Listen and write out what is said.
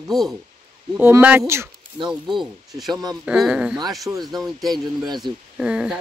Burro. O macho. Não, burro. Se chama burro. Machos não entende no Brasil.